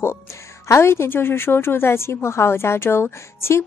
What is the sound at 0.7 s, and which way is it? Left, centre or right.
A woman's voice, left.